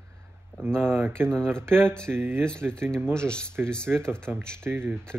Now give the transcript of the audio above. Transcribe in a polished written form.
На Canon R5, если ты не можешь с пересветов там 4, 3.